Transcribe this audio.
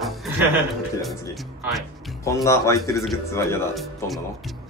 次。はい。こんなワイテルズグッズは嫌だ。どんなの？